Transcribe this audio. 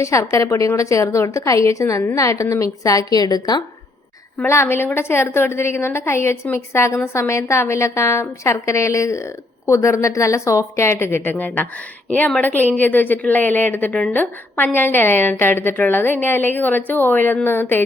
ശർക്കര പൊടിയും കൂടെ ചേർത്ത് കൊടുത്ത് കൈ വെച്ച് നന്നായിട്ടൊന്ന് മിക്സാക്കി എടുക്കാം. നമ്മൾ അവിലും കൂടെ ചേർത്ത് കൊടുത്തിരിക്കുന്നുണ്ട്. കൈ വെച്ച് മിക്സാക്കുന്ന സമയത്ത് അവിലൊക്കെ ശർക്കരയിൽ കുതിർന്നിട്ട് നല്ല സോഫ്റ്റ് ആയിട്ട് കിട്ടും കേട്ടോ. ഇനി നമ്മുടെ ക്ലീൻ ചെയ്ത് വെച്ചിട്ടുള്ള ഇല എടുത്തിട്ടുണ്ട്. മഞ്ഞളുടെ ഇലയാണ് എടുത്തിട്ടുള്ളത്. ഇനി അതിലേക്ക് കുറച്ച് ഓയിലൊന്ന് തേച്ച്.